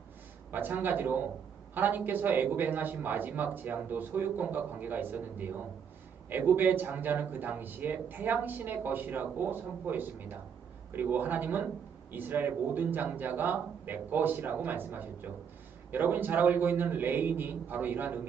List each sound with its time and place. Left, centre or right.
0.5 s speech: right